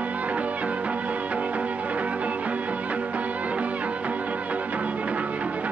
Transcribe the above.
(no speech)